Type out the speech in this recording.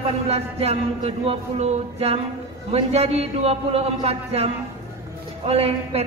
18 jam ke 20 jam menjadi 24 jam oleh.